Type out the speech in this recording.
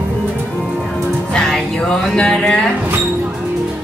さようなら。